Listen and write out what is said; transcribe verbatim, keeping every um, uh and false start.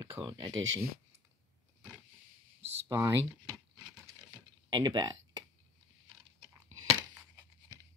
Cone edition. Spine and the back.